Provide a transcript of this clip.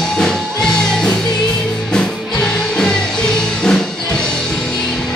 Dirty deeds, dirty, dirty deeds.